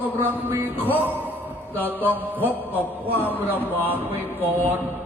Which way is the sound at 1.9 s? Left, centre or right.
Right.